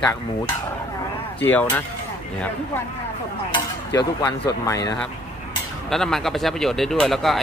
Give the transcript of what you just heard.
กากหมู เจียวนะนี่ครับ ทุกวันค่ะสดใหม่ เจียวทุกวันสดใหม่นะครับ แล้วน้ำมันก็ไปใช้ประโยชน์ได้ด้วย แล้วก็